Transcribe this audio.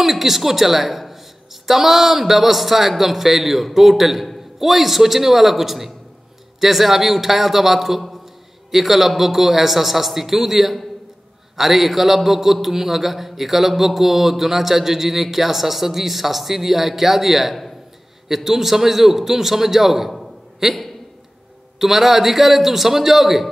किसको चलाएगा? तमाम व्यवस्था एकदम फेलियर टोटली, कोई सोचने वाला कुछ नहीं। जैसे अभी उठाया था बात को, एकलव्य को ऐसा शास्ति क्यों दिया? अरे एकलव्य को तुम अगर एकलव्य को द्रोणाचार्य जी ने क्या शास्ति दिया है, क्या दिया है, ये तुम समझ दो, तुम समझ जाओगे, है? तुम्हारा अधिकार है, तुम समझ जाओगे।